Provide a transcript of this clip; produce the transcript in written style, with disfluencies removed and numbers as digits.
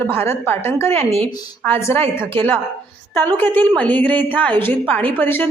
भारत पाटणकर यांनी आजरा इथं केलं. तालुक्यातील मलिग्रे इथं आयोजित पाणी परिषद.